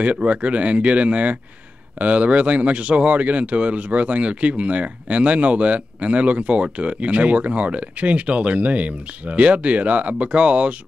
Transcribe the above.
Hit record and get in there. The very thing that makes it so hard to get into it is the very thing that'll keep them there. And they know that, and they're looking forward to it, and they're working hard at it. Changed all their names. Yeah, I did, because